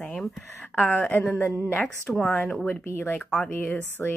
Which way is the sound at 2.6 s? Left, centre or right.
Left.